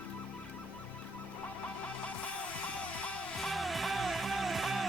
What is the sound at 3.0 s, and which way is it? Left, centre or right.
Music, left.